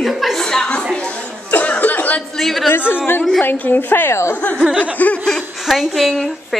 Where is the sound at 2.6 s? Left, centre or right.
Left.